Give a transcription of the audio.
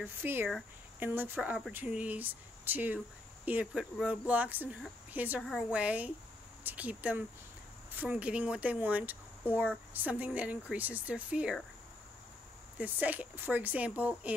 Fear and look for opportunities to either put roadblocks in his or her way to keep them from getting what they want, or something that increases their fear. The second, for example,